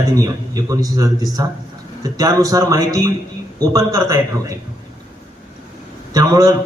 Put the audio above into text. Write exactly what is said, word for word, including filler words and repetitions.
अधिनियम एकोणीसशे सदतीसचा, तर त्यानुसार माहिती ओपन करता येत नव्हती. त्यामुळं.